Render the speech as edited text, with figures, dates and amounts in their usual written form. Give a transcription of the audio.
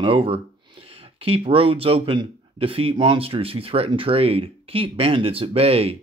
Over. Keep roads open. Defeat monsters who threaten trade. Keep bandits at bay.